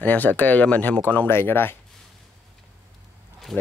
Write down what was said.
Anh em sẽ kê cho mình thêm một con lông đèn vô đây.